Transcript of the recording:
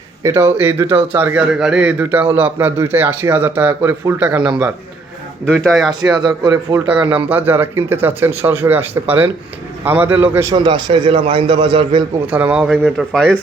এটাও, এই দুটাও 4 গিয়ারের গাড়ি। এই দুইটা হলো আপনার দুইটাই 80,000 টাকা করে ফুল টাকার নাম্বার, দুইটাই 80,000 করে ফুল টাকার নাম্বার। যারা কিনতে চাচ্ছেন সরাসরি আসতে পারেন। আমাদের লোকেশন রাজশাহী জেলা, মাইন্দা বাজার, বেলপুকুর থানা, মামা এন্টারপ্রাইজ।